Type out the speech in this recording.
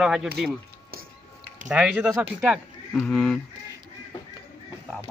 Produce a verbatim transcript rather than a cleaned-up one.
ভাজবো ডিম। দেখা গেছে তো সব ঠিকঠাক? হুম। বাবা।